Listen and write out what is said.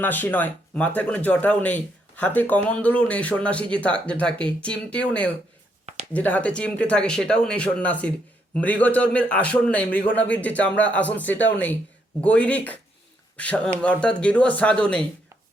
সন্ন্যাসী নয়, মাথায় কোনো জটাও নেই, হাতে কমণ্ডলও নেই সন্ন্যাসী যে থাকে, চিমটেও নেই, যেটা হাতে চিমটে থাকে সেটাও নেই সন্ন্যাসীর, মৃগচর্মের আসন নেই, মৃগনাভির যে চামড়া আসন সেটাও নেই, গৈরিক অর্থাৎ গেরুয়া সাজও নেই।